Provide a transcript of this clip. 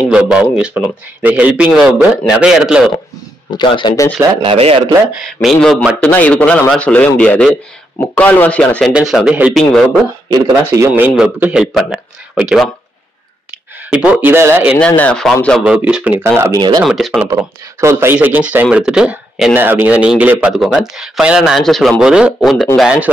வேர்பாகவும் use பண்ணும். இந்த helping verb நிறைய இடத்துல வரும். ஓகேவா? சென்டென்ஸ்ல நிறைய இடத்துல மெயின் வேர்ப் மட்டும்தான் இருக்கும்னா நம்மளால சொல்லவே முடியாது. முக்கால்வாசியான சென்டென்ஸ்ல வந்து ஹெல்பிங் வேர்பு இருக்க தான் செய்யும் மெயின் வேர்புக்கு ஹெல்ப் பண்ண. ஓகேவா? இப்போ இதில் என்னென்ன forms of verb use பண்ணியிருக்காங்க அப்படிங்கிறத நம்ம டெஸ்ட் பண்ண போறோம். ஸோ ஒரு 5 செகண்ட்ஸ் டைம் எடுத்துட்டு என்ன அப்படிங்கிறத நீங்களே பார்த்துக்கோங்க. ஃபைனலாக நான் ஆன்சர் சொல்லும்போது உங்க ஆன்சர்.